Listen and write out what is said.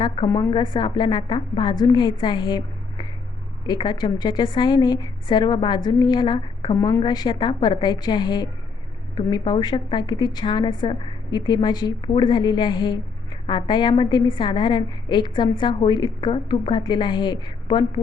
खमंग असं आपल्याला आता भाजून घ्यायचं आहे. एका चमच्याच्या साहाय्याने सर्व बाजूंनी याला खमंग अशी आता परतायची आहे. तुम्ही पाहू शकता किती छान असं इथे माझी पूड झालेली आहे. आता यामध्ये मी साधारण 1 चमचा होईल इतकं तूप घातलेलं आहे, पण.